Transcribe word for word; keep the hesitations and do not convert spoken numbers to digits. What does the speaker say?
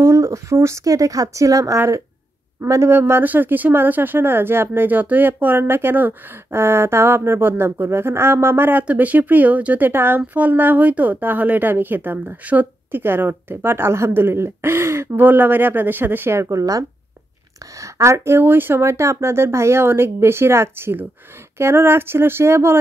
Fruits কেটে খাচ্ছিলাম। আর মানে মানুষের কিছু মানুষ আসে না যে আপনি যতই করেন না কেন তাও আপনার বদনাম করবে। এখন আম আমার এত বেশি প্রিয়, যদি এটা আম ফল না হইতো তাহলে এটা আমি খেতাম না সত্যিকার অর্থে। বাট আলহামদুলিল্লাহ বললাম আর আপনাদের সাথে শেয়ার করলাম। আর এ ওই সময়টা আপনাদের ভাইয়া অনেক বেশি রাগ ছিল। কেন রাগ ছিল সে বলা।